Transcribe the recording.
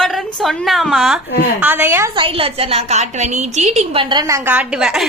போடுறேன்னு சொன்னாமா, அதை ஏன் சைடுல வச்ச? நான் காட்டுவேன். நீ சீட்டிங் பண்ற, நான் காட்டுவேன்.